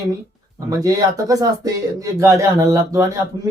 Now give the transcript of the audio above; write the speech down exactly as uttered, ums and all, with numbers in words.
मी. म्हणजे आता कसं असते, एक गाडी आणायला लागतो आणि आपण.